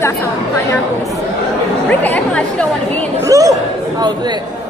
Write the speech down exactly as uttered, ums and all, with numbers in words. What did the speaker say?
Got some pineapples. Rika acting like she don't want to be in this. How's it?